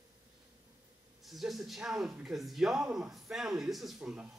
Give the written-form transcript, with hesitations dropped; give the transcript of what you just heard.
This is just a challenge because y'all are my family. This is from the